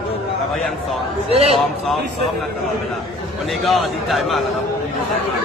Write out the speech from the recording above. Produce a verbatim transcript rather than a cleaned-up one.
เราก็ยังซ้อมซ้อมซ้อมซ้อมกันตลอดเวลาวันนี้ก็ดีใจมากนะครับดีใจมาก.